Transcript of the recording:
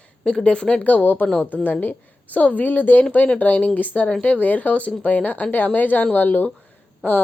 మీకు డెఫినెట్గా ఓపెన్ అవుతుందండి. సో వీళ్ళు దేనిపైన ట్రైనింగ్ ఇస్తారంటే వేర్ హౌసింగ్ పైన. అంటే అమెజాన్ వాళ్ళు.